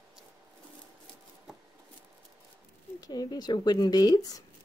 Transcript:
Okay, these are wooden beads.